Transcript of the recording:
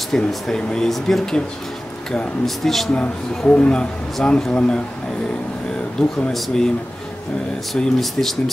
Частина з тієї моєї збірки, така містична, духовна, з ангелами, духами своїми, своїм містичним.